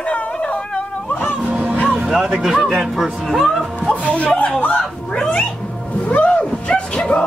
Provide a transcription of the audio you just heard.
No, no, no, no. I think there's a dead person in there. Oh, shut up! Really? Just keep going.